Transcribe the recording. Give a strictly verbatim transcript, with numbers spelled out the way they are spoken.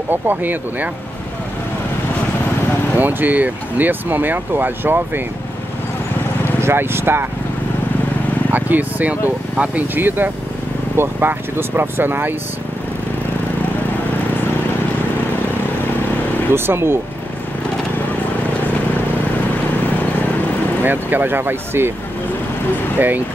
Ocorrendo, né? Onde nesse momento a jovem já está aqui sendo atendida por parte dos profissionais do SAMU. Momento que ela já vai ser é,